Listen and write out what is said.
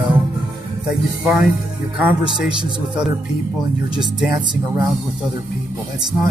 That you find your conversations with other people and you're just dancing around with other people. That's not